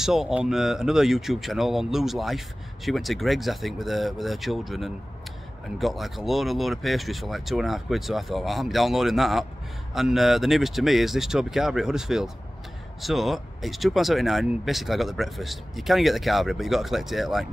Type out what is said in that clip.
Saw on another YouTube channel on Lou's Life. She went to Greggs, I think, with her children and got like a load of pastries for like 2.5 quid. So I thought, well, I'm downloading that app. And the nearest to me is this Toby Carvery at Huddersfield. So it's £2.79. Basically, I got the breakfast. You can get the carvery, but you got to collect it at like